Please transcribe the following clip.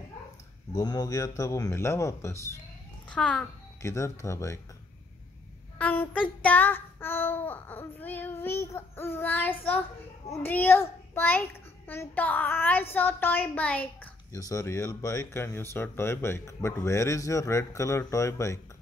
गुम हो गया था वो मिला वापस? हाँ। किधर था bike? Uncle था, we I saw real bike and I saw toy bike. You saw real bike and you saw toy bike. But where is your red color toy bike?